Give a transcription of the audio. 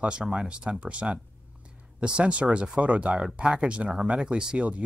plus or minus 10%. The sensor is a photodiode packaged in a hermetically sealed